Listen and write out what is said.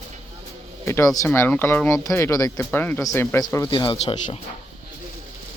এটা হচ্ছে মেরুন কালারের মধ্যে, এটাও দেখতে পারেন। এটা সেম প্রাইস পড়বে 3600।